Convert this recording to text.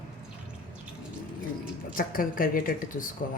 చక్కగా కరిగేటట్టు చూసుకోవాలి.